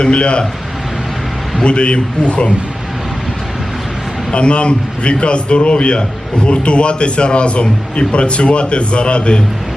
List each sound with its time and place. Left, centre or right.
0.0 s a man's voice: left
1.6 s a man's voice: left
4.4 s a man's voice: left